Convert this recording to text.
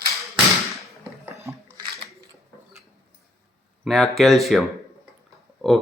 ને આ કેલ્શિયમ.